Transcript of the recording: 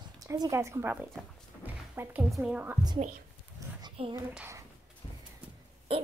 As you guys can probably tell, Webkinz mean a lot to me. And it